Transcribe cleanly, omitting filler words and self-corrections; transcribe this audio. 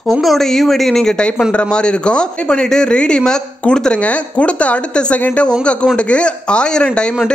உங்களோட யூஐடி நீங்கள் டைப் பண்ணுற மாதிரி இருக்கும். டைப் பண்ணிட்டு ரீடிமை கொடுத்துருங்க. கொடுத்த அடுத்த செகண்டு உங்கள் அக்கௌண்ட்டுக்கு 1000 டைமண்ட்.